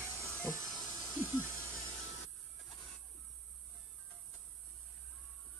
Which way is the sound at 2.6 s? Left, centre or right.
Centre.